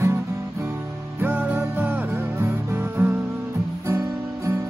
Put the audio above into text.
Got a lot of love.